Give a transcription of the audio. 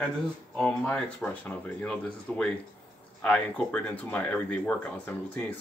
And this is my expression of it. You know, this is the way I incorporate into my everyday workouts and routines.